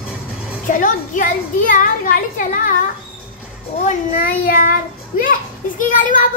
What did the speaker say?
चलो जल्दी यार गाड़ी चला। ओ नहीं यार, ये इसकी गाड़ी वापस।